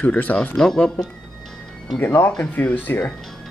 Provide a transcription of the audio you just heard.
Tudor sauce. Nope, nope, nope. I'm getting all confused here.